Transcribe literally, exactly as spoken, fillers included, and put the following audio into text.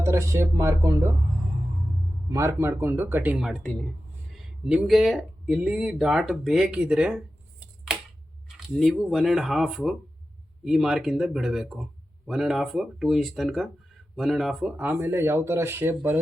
ಥರ ಶೇಪ್ ಮಾಡಿಕೊಂಡು ಮಾರ್ಕ್ ಮಾಡಿಕೊಂಡು ಕಟಿಂಗ್ ಮಾಡ್ತೀನಿ. ನಿಮಗೆ ಇಲ್ಲಿ ಡಾಟ್ ಬೇಕಿದ್ರೆ ನೀವು one and half ಈ ಮಾರ್ಕಿಂದ ಬಿಡಬೇಕು. One and half, two inch ತನಕ one and half. ಆಮೇಲೆ ಯಾವ ಥರ ಶೇಪ್ ಬರುತ್ತೆ.